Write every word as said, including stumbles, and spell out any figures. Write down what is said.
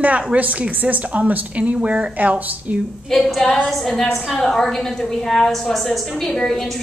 That risk exist almost anywhere else you... It does, and that's kind of the argument that we have. That's why I said it's gonna be a very interesting.